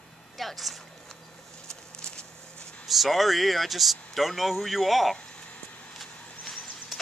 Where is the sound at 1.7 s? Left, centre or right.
Centre.